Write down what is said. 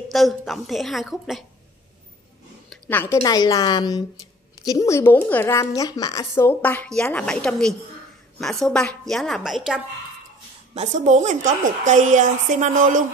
Tư tổng thể hai khúc đây. Nặng cây này là 94 g nhé. Mã số 3 giá là 700.000. Mã số 3 giá là 700. Mã số 4 em có một cây Shimano luôn.